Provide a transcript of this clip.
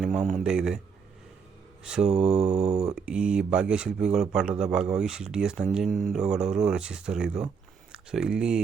ನಿಮ್ಮ ಮುಂದೆ ಇದೆ. ಸೊ ಈ ಭಾಗ್ಯಶಿಲ್ಪಿಗಳು ಪಾಠದ ಭಾಗವಾಗಿ ಶ್ರೀ DS ನಂಜೇಗೌಡವರು ರಚಿಸ್ತಾರೆ ಇದು. ಸೊ ಇಲ್ಲಿ.